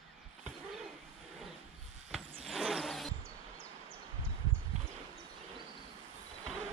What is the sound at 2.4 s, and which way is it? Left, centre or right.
Vehicle, centre.